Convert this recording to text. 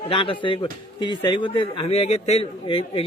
এটা 28 তারিখ 30 তারিখ মধ্যে আমি আগে তেল।